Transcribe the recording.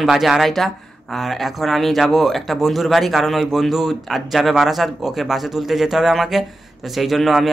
বাজে 2:30। আর এখন আমি যাব একটা বন্ধুর বাড়ি, কারণ ওই বন্ধু আজ যাবে বারাসাত, ওকে বাসে তুলতে যেতে হবে আমাকে। তো সেই জন্য আমি।